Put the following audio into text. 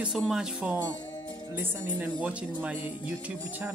You so much for listening and watching my YouTube channel.